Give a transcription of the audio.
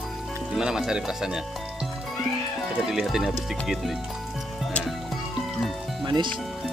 Gimana Mas Arif rasanya? Coba dilihat ini habis digigit nih. Nah. Manis.